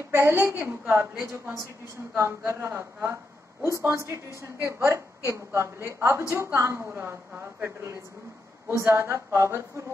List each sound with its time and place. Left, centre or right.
0.1 s a woman's voice: right
1.3 s a woman's voice: right